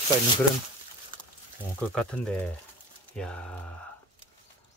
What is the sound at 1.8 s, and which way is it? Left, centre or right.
Speech, centre.